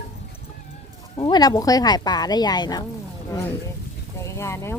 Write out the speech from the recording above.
โอ้ยเราบ่เคยขายปลาได้ยายเนาะ แต่ยาแนว